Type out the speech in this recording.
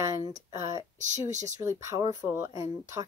And she was just really powerful and talking.